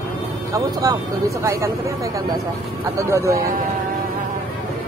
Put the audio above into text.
Kamu lebih suka ikan kering atau ikan basah? Atau dua-duanya aja?